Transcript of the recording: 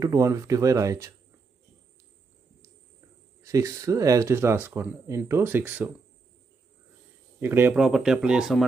255 రాయొచ్చు. 6 as it is రాసుకోండి, into 6. ఇక్కడ ఏ ప్రాపర్టీ అప్లై చేస్తాం?